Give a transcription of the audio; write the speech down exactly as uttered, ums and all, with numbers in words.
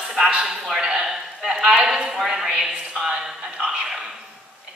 Sebastian, Florida, but I was born and raised on an ashram.